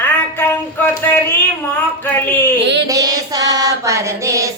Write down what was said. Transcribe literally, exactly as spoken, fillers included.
કંકોતરી મોકલી. દેશ પરદેશ.